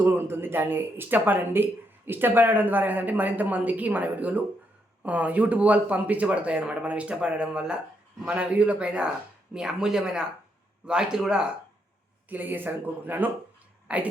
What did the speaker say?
ఉంటుంది, దాన్ని ఇష్టపడండి. ఇష్టపడడం ద్వారా ఏంటంటే మరింత మందికి మన వీడియోలు యూట్యూబ్ వాళ్ళు పంపించబడతాయి అన్నమాట. మనం ఇష్టపడడం వల్ల మన వీడియోల పైన మీ అమూల్యమైన వ్యాఖ్యలు కూడా తెలియజేస్తారని కోరుకుంటున్నాను. అయితే.